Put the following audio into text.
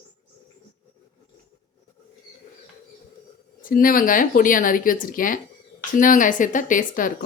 சின்ன வெங்காயம் பொடியாக நறுக்கி வச்சுருக்கேன். சின்ன வெங்காயம் சேர்த்தா டேஸ்ட்டாக இருக்கும்.